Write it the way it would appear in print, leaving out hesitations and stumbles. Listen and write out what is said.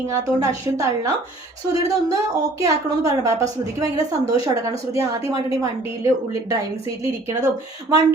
നീങ്ങാത്തതുകൊണ്ട് അശ്വിൻ തള്ളാം, ശ്രുതിയുടെ ഒന്ന് ഓക്കെ ആക്കണമെന്ന് പറഞ്ഞു. അപ്പൊ ശ്രുതിക്ക് ഭയങ്കര സന്തോഷമാണ്. കാരണം ശ്രുതി ആദ്യമായിട്ടാണ് ഈ വണ്ടിയിൽ ഉള്ളിൽ ഡ്രൈവിംഗ് സീറ്റിൽ ഇരിക്കണതും വണ്ടി.